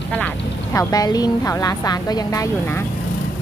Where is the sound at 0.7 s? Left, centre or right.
Centre.